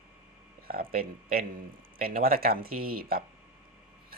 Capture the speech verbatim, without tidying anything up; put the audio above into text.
เป็นเป็นเป็นนวัตกรรมที่แบบ